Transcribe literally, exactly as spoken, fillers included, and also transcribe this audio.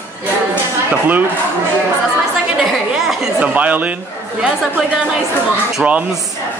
Yes. The flute? Yes, that's my secondary, yes. The violin? Yes, I played that in high school. Drums?